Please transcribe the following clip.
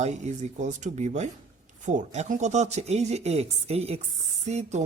Y is equals to b by 4। এখন কথা হচ্ছে এই যে এক্স, এই এক্সই।